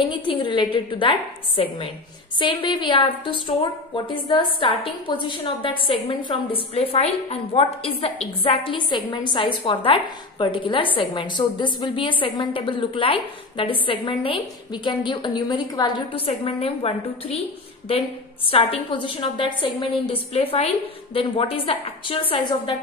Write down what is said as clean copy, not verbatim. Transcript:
Anything related to that segment. Same way we have to store what is the starting position of that segment from display file and what is the exactly segment size for that particular segment. So this will be a segment table look like, that is segment name. We can give a numeric value to segment name 1 2 3, then starting position of that segment in display file, then what is the actual size of that